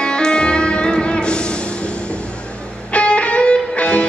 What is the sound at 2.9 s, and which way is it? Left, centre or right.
Music, left.